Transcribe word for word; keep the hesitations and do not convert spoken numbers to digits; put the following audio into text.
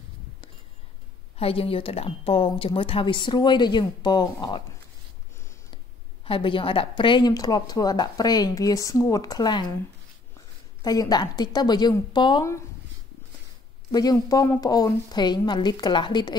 ហើយយើងយកទៅដាក់បំពងចាំមើលថាវាស្រួយដូចយើងបំពងអត់។ ហើយបើយើងអត់ដាក់ប្រេងខ្ញុំធ្លាប់ធ្វើអត់ដាក់ប្រេងវាស្ងួតខ្លាំងតែយើងដាក់បន្តិចទៅបើយើងបំពងបើយើងបំពងបងប្អូនប្រេងមួយលីត្រកន្លះលីត្រ។